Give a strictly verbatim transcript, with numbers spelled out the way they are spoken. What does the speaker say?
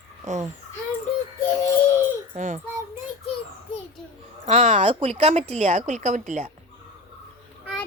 ഉം. ഉം. ആ, അത് കുലുക്കാൻ പറ്റില്ല, അത് കുലുക്കാൻ പറ്റില്ല.